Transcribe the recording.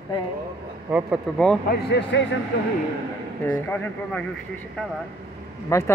É. Opa, tudo bom? Faz 16 anos que eu vi ele. Esse caso entrou na justiça e tá lá. Mas tá.